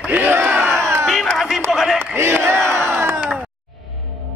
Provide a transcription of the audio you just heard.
¡Viva! ¡Viva Jacinto Canek! ¡Viva!